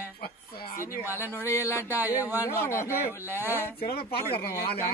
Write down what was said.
சினிமால நுழையலடா எவனோட தயவுல. சிறந்த பாட்டுக்காரன்.